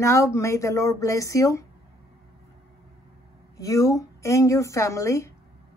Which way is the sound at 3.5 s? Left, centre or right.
Centre.